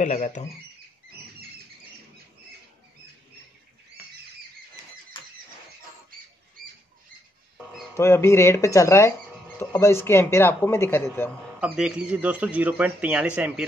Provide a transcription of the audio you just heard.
लगाता हूँ। तो अभी रेड पे चल रहा है, तो अब इसके एम्पियर आपको मैं दिखा देता हूँ। अब देख लीजिए दोस्तों 0.43 एम्पियर।